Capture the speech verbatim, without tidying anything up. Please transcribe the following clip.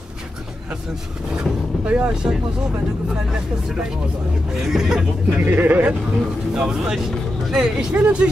Naja, ich sag mal so, wenn du gefallen wärst, wärst du gleich gefallen. Aber du nicht. Nee, ich will natürlich.